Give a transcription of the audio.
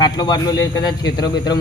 આટલો બાટલો લઈ કદાચ છેતરો બેતરો.